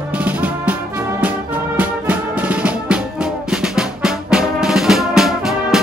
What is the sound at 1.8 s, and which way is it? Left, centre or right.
Music, centre.